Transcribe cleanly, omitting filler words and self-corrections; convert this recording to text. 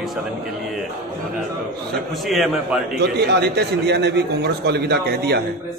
सदन के लिए उन्होंने, तो मुझे खुशी है। मैं पार्टी ज्योतिरादित्य सिंधिया ने भी कांग्रेस को अलविदा कह दिया है।